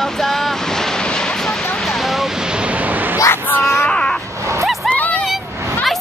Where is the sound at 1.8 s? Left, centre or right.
Centre; by 3.2 s right.